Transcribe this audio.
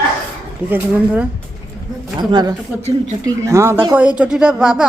ঠিক আছে বন্ধুরা, আপনারা হ্যাঁ দেখো এই চটিটা বাবা।